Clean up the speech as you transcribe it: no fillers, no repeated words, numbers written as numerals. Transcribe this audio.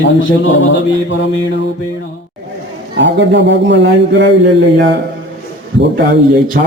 પરમેણ રૂપેણ. આગળના ભાગમાં લાઈન કરાવી લે એટલે અહીંયા ફોટા આવી જાય.